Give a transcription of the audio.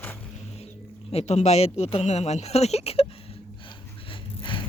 May pambayad utang na naman. Aray ko.